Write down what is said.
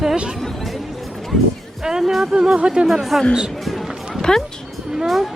Też. Ale miałabym ochotę na punch. Punch? No.